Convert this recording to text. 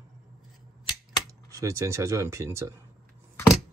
所以剪起来就很平整。